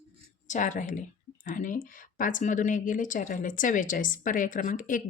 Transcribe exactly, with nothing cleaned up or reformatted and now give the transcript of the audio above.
चार राहिले आणि पाचमधून एक गेले, चार राहिले, चव्वेचाळीस. पर्याय क्रमांक एक.